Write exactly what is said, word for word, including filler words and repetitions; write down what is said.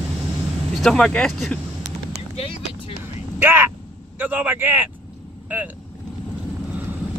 You stole my gas juice. You gave it to me. God! Goes all my gas. Uh.